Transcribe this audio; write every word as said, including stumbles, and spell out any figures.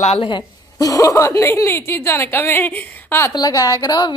लाल है। नहीं नहीं चीजा ने कमे हाथ लगाया करो।